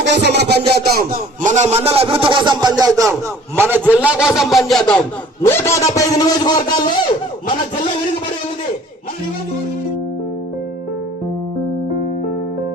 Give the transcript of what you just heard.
కోసం మనం పనిచేద్దాం, మన మండల అభివృద్ధి కోసం పనిచేద్దాం, మన జిల్లా కోసం పనిచేద్దాం. 175 నియోజకవర్గాల్లో మన జిల్లా వెనుకబడి ఉంది. మన నియోజకవర్గం.